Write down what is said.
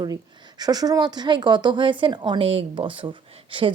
শ্বশুরমশাই গত হয়েছেন অনেক বছর। সে।